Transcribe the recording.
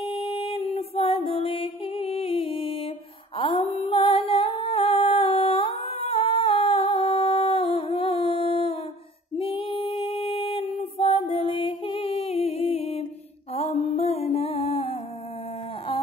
Fadlihi amana min fadlihi amana.